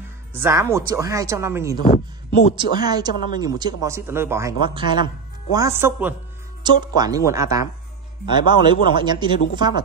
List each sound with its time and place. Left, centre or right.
0.4 s speech: centre